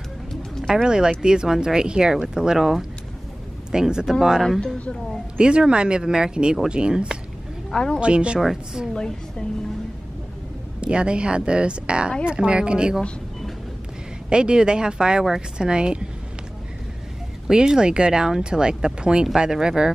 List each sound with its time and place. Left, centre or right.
0.8 s speech: centre
5.4 s speech: right
7.7 s a woman's voice: centre
8.0 s speech: right
8.9 s a woman's voice: centre
10.8 s speech: right
14.3 s speech: right
17.5 s speech: centre